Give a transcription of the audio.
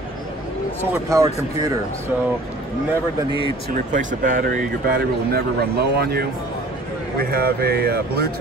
Solar powered computer, so never the need to replace a battery. Your battery will never run low on you. We have a Bluetooth.